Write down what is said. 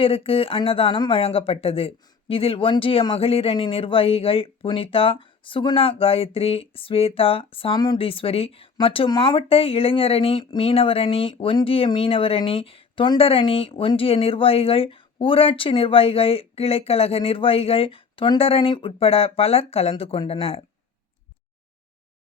பேருக்கு அன்னதானம் வழங்கப்பட்டது. இதில் ஒன்றிய மகளிரணி நிர்வாகிகள் புனிதா, சுகுணா, காயத்ரி, ஸ்வேதா, சாமுண்டீஸ்வரி மற்றும் மாவட்ட இளைஞரணி, மீனவரணி, ஒன்றிய மீனவரணி, தொண்டரணி, ஒன்றிய நிர்வாகிகள், ஊராட்சி நிர்வாகிகள், கிளைக்கழக நிர்வாகிகள், தொண்டரணி உட்பட பலர் கலந்து கொண்டனர்.